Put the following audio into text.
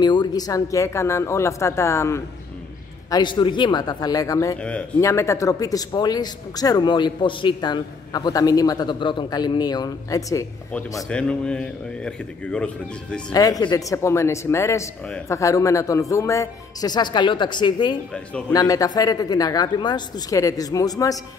Δημιούργησαν και έκαναν όλα αυτά τα αριστουργήματα, θα λέγαμε, μια μετατροπή της πόλης που ξέρουμε όλοι πώς ήταν από τα μηνύματα των πρώτων Καλυμνίων, έτσι. Από ό,τι μαθαίνουμε, έρχεται και ο Γιώργος Φροντής αυτές τις μέρες. Έρχεται τις επόμενες ημέρες, θα χαρούμε να τον δούμε. Σε εσάς καλό ταξίδι, να μεταφέρετε την αγάπη μας, τους χαιρετισμούς μας.